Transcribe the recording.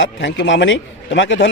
Thank you মামনি, তোমাকে।